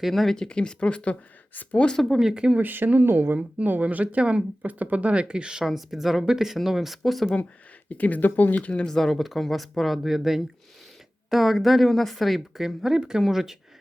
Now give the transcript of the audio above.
Навіть якимсь просто способом, яким ви ще, ну, новим. Життя вам просто подарує якийсь шанс підзаробитися новим способом, якимсь дополнительним заробітком вас порадує день. Так, далі у нас рибки. Рибки можуть.